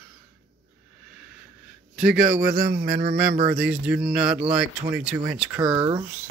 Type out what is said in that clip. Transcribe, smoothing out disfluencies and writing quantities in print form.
To go with them. And remember, these do not like 22-inch curves.